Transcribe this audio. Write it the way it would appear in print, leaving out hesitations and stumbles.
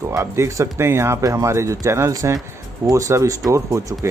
तो आप देख सकते हैं यहाँ पे हमारे जो चैनल्स हैं वो सब स्टोर हो चुके हैं।